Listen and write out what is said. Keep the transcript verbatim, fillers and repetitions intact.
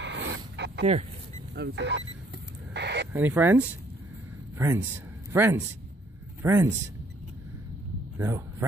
Here. I haven't seen. Any friends? Friends. Friends. Friends. No. Friends.